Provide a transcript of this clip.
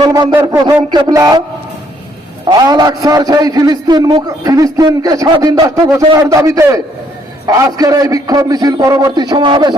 মুসলমানদের প্রথম কেবলা আল আকসার সেই ফিলিস্তিনকে স্বাধীন রাষ্ট্র ঘোষণার দাবিতে আজকের এই বিক্ষোভ মিছিল পরবর্তী সমাবেশ।